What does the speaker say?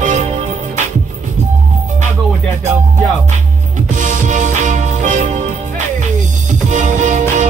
I'll go with that though. Yo. Hey.